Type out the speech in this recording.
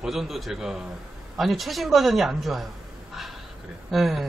버전도 제가 아니요, 최신 버전이 안 좋아요. 그래요. 네.